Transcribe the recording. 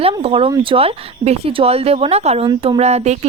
গরম জল, বেশি জল দেবো না, কারণ তোমরা দেখলে।